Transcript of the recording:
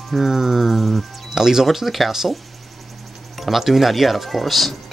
That leads over to the castle. I'm not doing that yet, of course.